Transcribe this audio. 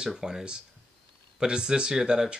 Pointers. But it's this year that I've